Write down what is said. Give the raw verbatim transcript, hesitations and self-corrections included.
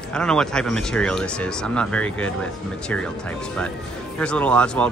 I don't know what type of material this is. I'm not very good with material types, but here's a little Oswald.